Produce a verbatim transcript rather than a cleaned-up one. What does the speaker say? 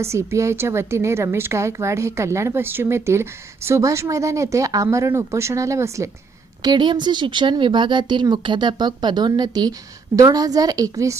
सीपीआयच्या वतीने रमेश गायकवाड हे कल्याण पश्चिमेतील सुभाष मैदान येथे आमरण उपोषणाला बसले. केडीएमसी शिक्षण विभागातील मुख्याध्यापक पदोन्नती दोन हजार एकवीस.